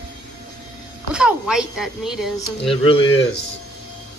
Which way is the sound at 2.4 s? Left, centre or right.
Centre.